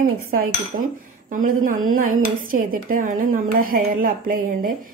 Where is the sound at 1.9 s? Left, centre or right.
Right.